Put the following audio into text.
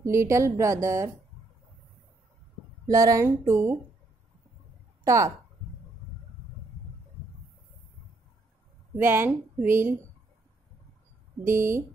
Little brother learn to talk? When will the